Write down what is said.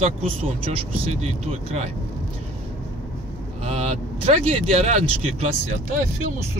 Svak u svom ćošku sedi i to je kraj. Tragedija radničke klase, ali taj film u